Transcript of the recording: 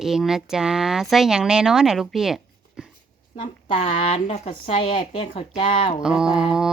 เองนะจ๊ะใส่อย่างแน่นอนนะลูกพี่ น้ำตาลแล้วก็ใส่ไอ้แป้งข้าวเจ้า อ๋อ แล้วก็